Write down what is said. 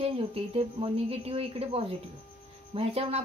Change होते, इथे negative, इकडे पॉझिटिव्ह. मग ह्याच्यावरून.